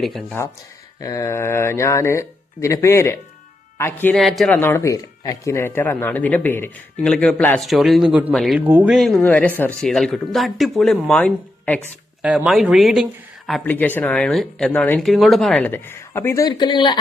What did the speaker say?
പേടിക്കണ്ട. ഞാൻ ഇതിന്റെ പേര് അക്കിനേറ്റർ എന്നാണ് പേര്. അക്കിനേറ്റർ എന്നാണ് ഇതിന്റെ പേര്. നിങ്ങൾക്ക് പ്ലേ സ്റ്റോറിൽ നിന്ന് കിട്ടും, അല്ലെങ്കിൽ ഗൂഗിളിൽ നിന്ന് വരെ സെർച്ച് ചെയ്താൽ കിട്ടും. ഇത് അടിപൊളി mind reading application ആണ് എന്നാണ് എനിക്ക് നിങ്ങളോട് പറയാനുള്ളത്. അപ്പോൾ ഇതൊരിക്കലും നിങ്ങൾ